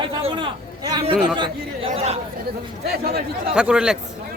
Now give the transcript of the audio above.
ওকে। ঠাকুর, relax.